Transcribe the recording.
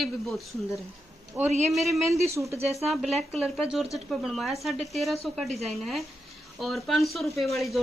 ये भी बहुत सुंदर है। और ये मेरे मेहंदी सूट जैसा ब्लैक कलर पे जॉर्जेट पे बनवाया, 1350 का डिजाइन है और 500 रुपये वाली।